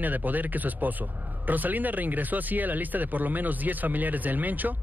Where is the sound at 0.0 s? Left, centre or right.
Right.